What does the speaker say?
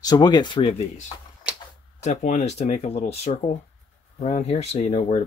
So we'll get 3 of these. Step 1 is to make a little circle around here so you know where to